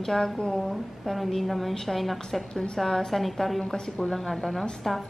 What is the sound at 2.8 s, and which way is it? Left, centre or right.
Speech, centre.